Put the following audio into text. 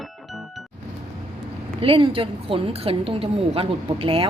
เล่นจนขนเขินตรงจมูกอะหลุดหมดแล้ว